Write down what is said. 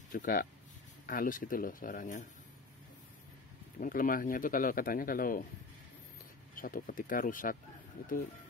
Juga halus gitu loh suaranya. Cuman kelemahannya itu kalau katanya kalau suatu ketika rusak itu.